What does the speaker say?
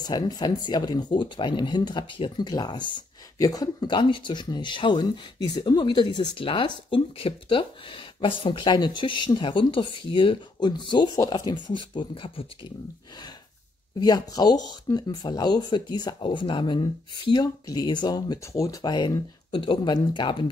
Fand sie aber den Rotwein im hindrapierten Glas. Wir konnten gar nicht so schnell schauen, wie sie immer wieder dieses Glas umkippte, was vom kleinen Tischchen herunterfiel und sofort auf dem Fußboden kaputt ging. Wir brauchten im Verlaufe dieser Aufnahmen 4 Gläser mit Rotwein und irgendwann gaben